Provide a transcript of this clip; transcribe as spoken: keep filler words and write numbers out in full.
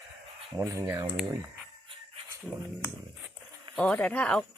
ม้วนทางยาวเลย ม้วนทั้งเลย อ๋อ แต่ถ้าเอา